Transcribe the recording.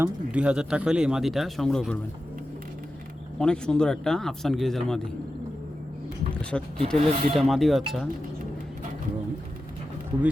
2000 টাকা হলে এই মাদিটা সংগ্রহ করবেন। অনেক সুন্দর একটা আফসান গ্রিজেল মাদি। দর্শক, কিটেলের দুইটা মাদি বাচ্চা এবং খুবই।